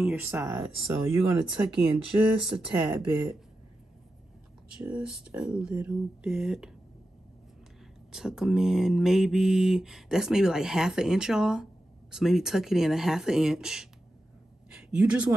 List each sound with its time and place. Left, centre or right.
0.0 s mantra: centre
4.7 s mantra: centre
8.1 s mantra: centre
14.7 s a sound: centre